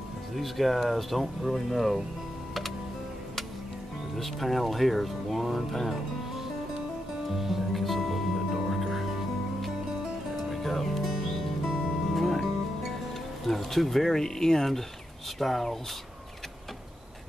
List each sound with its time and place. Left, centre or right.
0.4 s speech: centre
4.2 s speech: centre
8.5 s music: centre
10.3 s music: centre
13.5 s speech: centre